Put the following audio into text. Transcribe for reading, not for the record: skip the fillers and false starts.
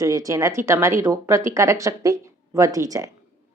જોઈએ, જેનાથી તમારી રોગપ્રતિકારક શક્તિ વધી જાય.